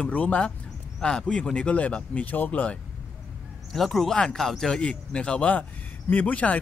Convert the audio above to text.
รู้ไหมผู้หญิงคนนี้ก็เลยแบบมีโชคเลย แล้วครูก็อ่านข่าวเจออีกนะครับว่ามีผู้ชาย